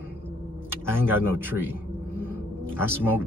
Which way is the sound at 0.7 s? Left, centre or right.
Centre.